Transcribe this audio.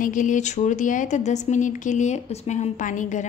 के लिए छोड़ दिया है। तो 10 मिनट के लिए उसमें हम पानी गर्म।